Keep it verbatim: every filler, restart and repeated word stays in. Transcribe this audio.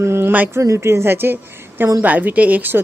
Micronutrients আছে, যেমন বায়োভিটা x.